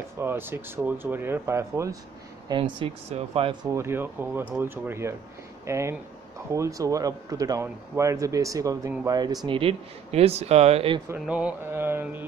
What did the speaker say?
6 holes over here, 5 holes, and 6 5 4 here over holes over here, and holes over up to the down. Why is the basic of thing? Why it is needed? It is if no.